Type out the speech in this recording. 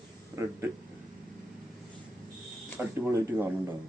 Red അടിപൊളിയായിട്ട് കാണുന്നുണ്ടാവും.